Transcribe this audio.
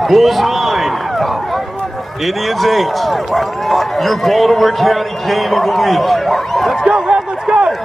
Bulls 9, Indians 8. Your Baltimore County game of the week. Let's go, Red, let's go!